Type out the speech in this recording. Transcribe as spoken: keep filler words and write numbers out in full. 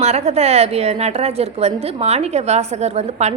மரகத நடராஜருக்கு வந்து மாணிக்க வாசகர் வந்து.